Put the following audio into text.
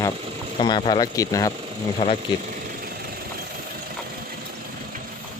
ครับก็มาภารกิจนะครับมีภารกิจ